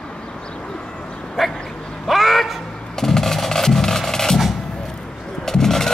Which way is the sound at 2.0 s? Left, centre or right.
Centre.